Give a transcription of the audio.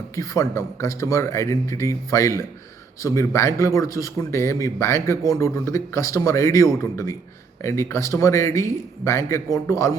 కిఫ్ అంటాం, customer identity file. So మీరు బ్యాంకులో కూడా చూసుకుంటే మీ బ్యాంక్ అకౌంట్ ఒకటి ఉంటుంది, కస్టమర్ ఐడి ఒకటి ఉంటుంది. అండ్ ఈ customer ID, bank account almost.